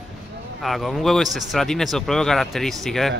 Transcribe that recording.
Ah, comunque queste stradine sono proprio caratteristiche.